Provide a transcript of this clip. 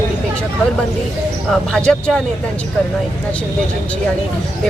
पेक्षा खरबंदी भाजपच्या नेत्यांची करणं, एकनाथ शिंदेजींची आणि.